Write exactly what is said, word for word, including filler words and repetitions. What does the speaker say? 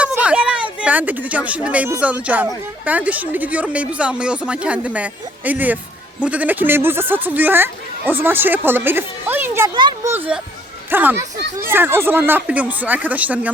Mı var? Şeker aldım. Ben de gideceğim şimdi meybuz alacağım. Ben de şimdi gidiyorum meybuz almaya o zaman kendime. Elif. Burada demek ki meybuz da satılıyor he. O zaman şey yapalım Elif. Oyuncaklar bozuk. Tamam. Sen o zaman ne yap biliyor musun? Arkadaşların yanına.